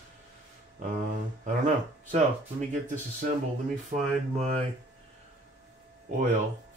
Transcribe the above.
I don't know. So let me get this assembled. Let me find my oil.